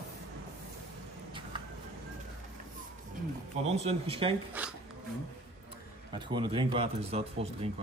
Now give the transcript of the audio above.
Van ons een geschenk. Met gewone drinkwater is dat, Vos drinkwater.